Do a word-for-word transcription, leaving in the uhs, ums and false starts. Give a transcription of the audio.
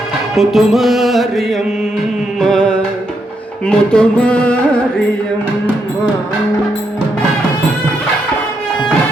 Muthumariamma, Muthumariamma.